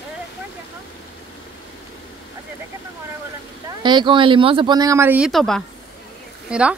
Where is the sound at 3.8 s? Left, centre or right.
Centre.